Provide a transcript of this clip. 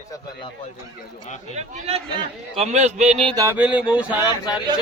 કમલેશભાઈની દાબેલી બહુ સારામાં સારી છે.